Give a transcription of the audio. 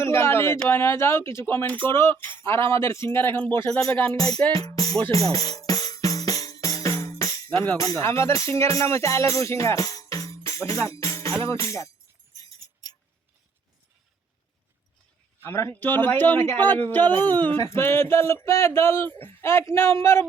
Ali join হয়ে যাও, কিছু কমেন্ট করো। আর আমাদের সিঙ্গার এখন বসে যাবে গান গাইতে, বসে যাও, গান গাও, গান গাও। আমাদের সিঙ্গারের নাম হচ্ছে I love you singer. বসে যান, I love you singer. আমরা চল সবাই ওনাকে I love you বলে চম্পা চল, ডাকি। পেদল পেদল, এক নম্বর।